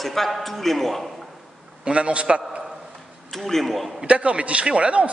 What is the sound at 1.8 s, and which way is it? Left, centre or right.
Speech, right.